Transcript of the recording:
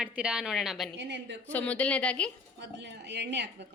ಮಾಡ್ತೀರಾ ನೋಡೋಣ ಬನ್ನಿ. ಏನೇನು ಬೇಕು? ಸೊ ಮೊದಲನೇದಾಗಿ ಮೊದಲು ಎಣ್ಣೆ ಹಾಕ್ಬೇಕು.